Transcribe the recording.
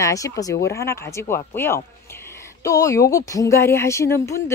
싶어서 요걸 하나 가지고 왔고요. 또 요거 분갈이 하시는 분들.